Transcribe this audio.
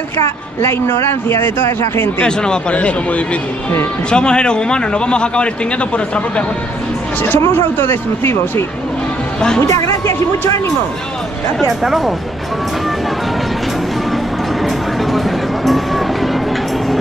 La ignorancia de toda esa gente. Eso no va a aparecer. Eso es muy difícil. Sí. Somos seres humanos, nos vamos a acabar extinguiendo por nuestra propia cuenta. Somos autodestructivos, sí. Muchas gracias y mucho ánimo. Gracias, hasta luego.